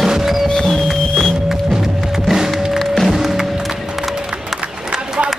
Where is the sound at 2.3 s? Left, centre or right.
Centre.